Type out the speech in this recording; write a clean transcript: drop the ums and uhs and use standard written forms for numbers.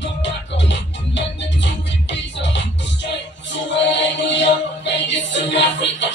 Morocco, London to Ibiza, straight to LA, New York, Vegas to Africa.